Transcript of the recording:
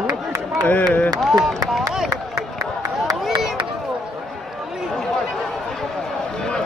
É. Olha, é lindo! Lindo!